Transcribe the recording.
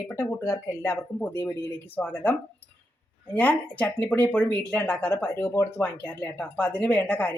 പ്രിയപ്പെട്ട കൂട്ടുകാർക്ക് എല്ലാവർക്കും പുതിയ വീഡിയോയിലേക്ക് സ്വാഗതം. ഞാൻ ചട്നിപ്പൊടി എപ്പോഴും വീട്ടിലാണ് ഉണ്ടാക്കാറ്, രൂപ കൊടുത്ത് വാങ്ങിക്കാറില്ല കേട്ടോ. അപ്പോൾ അതിന് വേണ്ട.